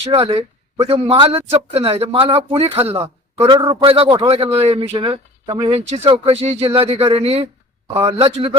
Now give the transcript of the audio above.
आले, पण ते मालच जप्त नाही, तर माल हा कोणी खाल्ला? करोड रुपयाचा घोटाळा केलेला आहे एमिशन. त्यामुळे यांची चौकशी जिल्हाधिकाऱ्यांनी लाचलुचपत.